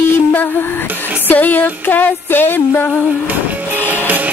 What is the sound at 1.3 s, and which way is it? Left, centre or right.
Music, left.